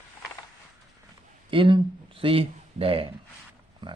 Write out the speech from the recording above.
อินทรีแดงนะ